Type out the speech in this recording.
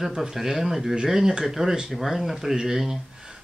Повторяемые движения, которые снимают напряжение.